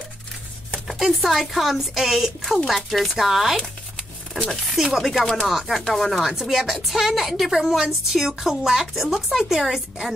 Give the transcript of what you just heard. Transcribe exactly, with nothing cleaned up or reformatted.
Inside comes a collector's guide. And let's see what we going on, got going on. So we have ten different ones to collect. It looks like there is an